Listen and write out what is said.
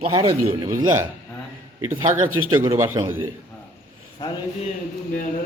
পাহারা দিও না, বুঝলা? হ্যাঁ। একটু থাকার চেষ্টা করো বাসার মধ্যে। হ্যাঁ স্যার, ওই যে একটু মেয়েরা।